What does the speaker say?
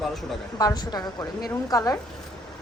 1200 টাকা। 1200 টাকা করে। Maroon colour.